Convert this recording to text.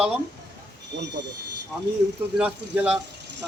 আলম। কোন পদে? আমি উত্তর দিনাজপুর জেলা।